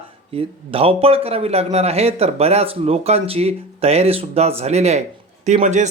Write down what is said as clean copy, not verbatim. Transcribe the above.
धावपळ करावी लागणार आहे. तर बऱ्याच लोकांची तयारीसुद्धा झालेली आहे. ती म्हणजे.